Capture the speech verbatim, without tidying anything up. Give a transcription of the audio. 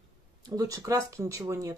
Лучше краски ничего нет.